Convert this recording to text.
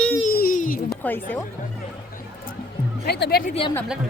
ખોઈ છે હો. કઈ તો બેઠી હતી એમના.